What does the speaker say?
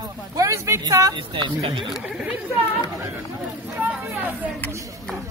Where is Victor? Victor!